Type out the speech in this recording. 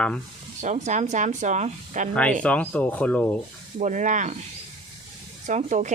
23 32 กัน ให้ ไว้ สองตัวโคโล บนล่างสองตัว